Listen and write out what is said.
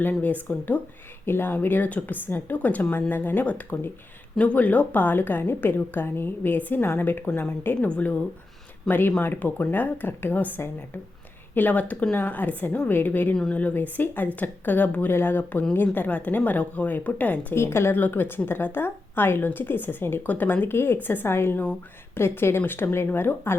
వేసుకుంటూ ఇలా వీడియోలో చూపిస్తున్నట్టు కొంచెం మందంగానే ఒత్తుకోండి. నువ్వుల్లో పాలు కానీ పెరుగు కానీ వేసి నానబెట్టుకున్నామంటే నువ్వులు మరీ మాడిపోకుండా కరెక్ట్గా వస్తాయి అన్నట్టు. ఇలా వత్తుకున్న అరిసెను వేడి వేడి నూనెలో వేసి అది చక్కగా బూరెలాగా పొంగిన తర్వాతనే మరొక వైపు టర్న్ చేయండి. ఈ కలర్లోకి వచ్చిన తర్వాత ఆయిల్లోంచి తీసేసేయండి. కొంతమందికి ఎక్సెస్ ఆయిల్ను ప్రెస్ చేయడం ఇష్టం లేని వారు అలా.